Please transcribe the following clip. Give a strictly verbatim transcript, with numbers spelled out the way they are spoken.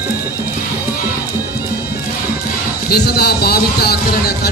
මේ සඳහා භාවිතා කරන.